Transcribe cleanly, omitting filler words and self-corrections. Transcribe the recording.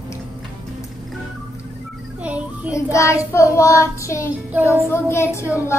Thank you guys for watching. Don't forget to